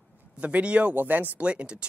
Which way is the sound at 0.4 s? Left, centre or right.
Right.